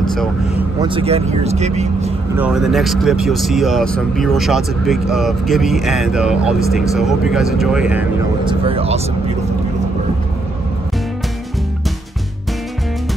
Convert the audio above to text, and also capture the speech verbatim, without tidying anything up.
So once again, here's Gibby. You know, in the next clip, you'll see uh, some B-roll shots of big of Gibby and uh, all these things. So I hope you guys enjoy, and you know, it's a very awesome, beautiful, beautiful bird.